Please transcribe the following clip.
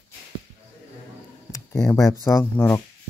Khe bayapsong norok.